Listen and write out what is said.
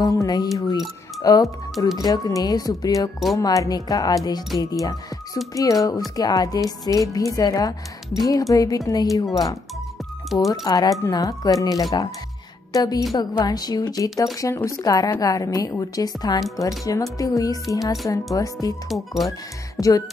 भंग नहीं हुई। अब रुद्रक ने सुप्रिय को मारने का आदेश दे दिया। सुप्रिय उसके आदेश से भी जरा भी भयभीत नहीं हुआ और आराधना करने लगा। तभी भगवान शिव जी तत्क्षण उस कारागार में ऊंचे स्थान पर चमकती हुई सिंहासन पर स्थित होकर।